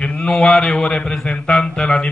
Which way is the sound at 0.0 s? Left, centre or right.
Centre.